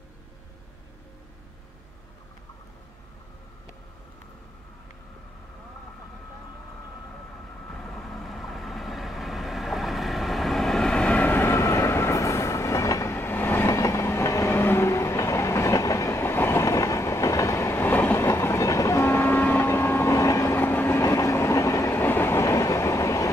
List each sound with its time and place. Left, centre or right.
7.7 s vehicle: centre; by 13.7 s left
13.7 s train: left
20.5 s train: left